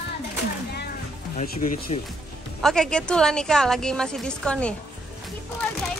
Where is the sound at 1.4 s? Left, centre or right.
Left.